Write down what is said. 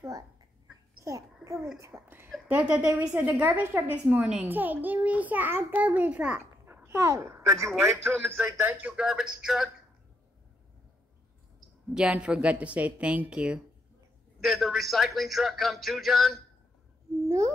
Truck. Yeah, garbage truck. Tell Tatay we saw the garbage truck this morning. Hey, we saw a garbage truck. Hey. Did you wave to him and say thank you, garbage truck? John forgot to say thank you. Did the recycling truck come too, John? No.